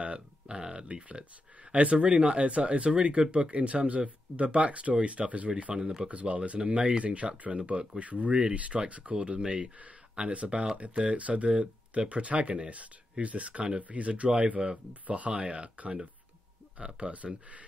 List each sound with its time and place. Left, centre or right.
0.0 s a sound: right
1.7 s speech: right
5.7 s speech: centre
6.0 s speech: right
15.0 s speech: right